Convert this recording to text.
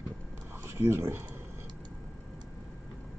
Excuse me.